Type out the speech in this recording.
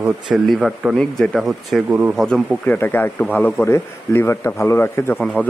হচ্ছে liver tonic, যেটা হচ্ছে গরুর হজম প্রক্রিয়াটাকে আরেকটু ভালো করে, লিভারটা ভালো রাখে। যখন হজম